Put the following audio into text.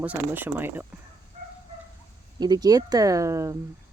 சந்தோஷமாயிடும். இதுக்கேற்ற.